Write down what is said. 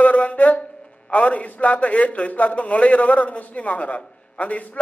வந்து அவர் இஸ்லாத்தை ஏற்று இஸ்லாத்துக்கு நுழையிறவர் அவர் முஸ்லீம் ஆகிறார். அந்த.